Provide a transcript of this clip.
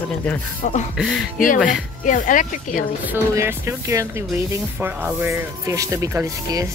Oo. Yun ba? Eel. Electric eel. So we are still currently waiting for our fish to be kaliskis.